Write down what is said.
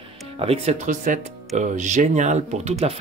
Avec cette recette géniale pour toute la famille.